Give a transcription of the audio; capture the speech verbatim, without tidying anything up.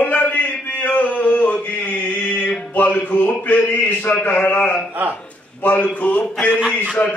लली Viyogi Balkhu Paris डाँडा, Balkhu Paris.